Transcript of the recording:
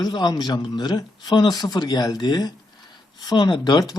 Almayacağım bunları. Sonra 0 geldi. Sonra 4.